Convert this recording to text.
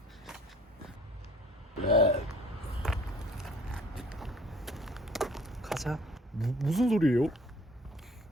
가자. 무슨 소리예요?